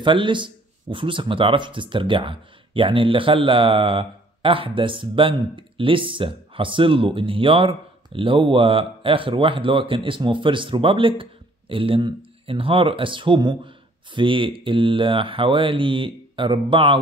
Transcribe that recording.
تفلس وفلوسك ما تعرفش تسترجعها. يعني اللي خلى أحدث بنك لسه حصل له انهيار اللي هو آخر واحد اللي هو كان اسمه First Republic، اللي انهار اسهمه في حوالي.